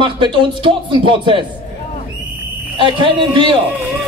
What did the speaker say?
Macht mit uns kurzen Prozess. Erkennen wir.